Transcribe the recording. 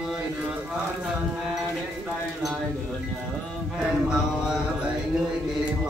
Được hóa thân đến đây lại được nhờ phép màu vậy ngươi.